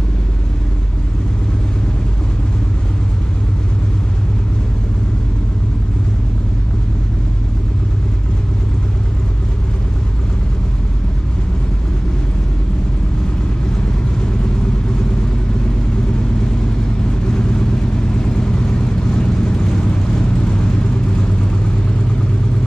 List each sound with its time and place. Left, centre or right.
17.3 s vehicle: centre